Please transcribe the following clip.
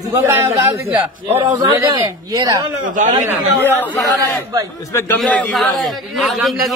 और औजार ये रहा, इसमें गम लगी हुई है। गम लगी।